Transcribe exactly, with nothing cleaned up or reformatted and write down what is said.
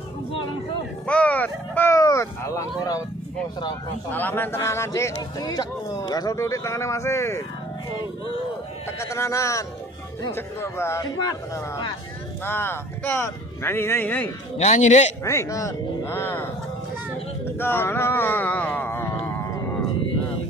Put, put. Alang kok ora kok ora kroso. Salaman tenanan, Dik. Cek. Gak soto Dik tangannya masih. Tekan tenanan. Cek gua, Bang. Cepat. Tenanan. Nah, tekan. Nyanyi, nyanyi, nyanyi. Nyanyi, Dik. Nyanyi. Tekan. Nah. Tekan. Mana?